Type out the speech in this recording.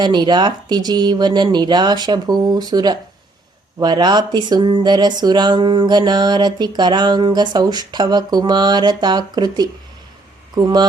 ನಿರಾರ್ತಿ ಜೀವನ ನಿರಾಶ ಭೂಸುರ ವರಾತಿ ಸುಂದರ ಸುರಾಂಗನಾರತಿ ಕರಾಂಗ ಸೌಷ್ಠವ ಕುಮಾರತಾಕೃತಿ.